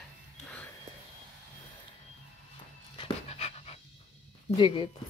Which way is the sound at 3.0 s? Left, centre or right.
Left.